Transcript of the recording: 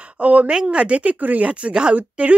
麺が出てくるやつが売ってる。